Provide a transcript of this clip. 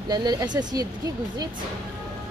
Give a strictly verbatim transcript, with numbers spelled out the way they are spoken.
لأن الأساسية الدقيق والزيت.